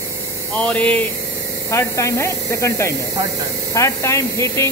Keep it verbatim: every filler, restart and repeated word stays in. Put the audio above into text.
और ये third time है, सेकंड टाइम है, Third time. Third time heating.